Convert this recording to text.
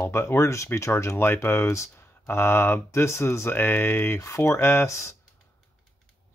But we're just be charging LiPos. This is a 4S.